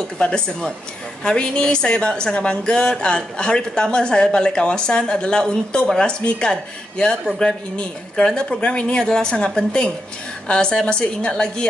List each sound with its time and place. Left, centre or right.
0.2 s a woman's voice: centre